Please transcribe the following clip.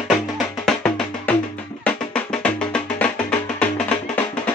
(no speech)